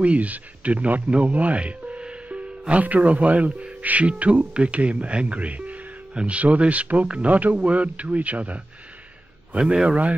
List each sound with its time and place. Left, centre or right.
0.0 s speech: right
9.6 s a man's voice: centre